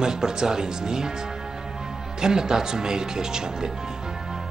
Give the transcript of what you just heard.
Էլ պրծար ինձնից, թե մտածում էիր քեզ չեմ գտնի։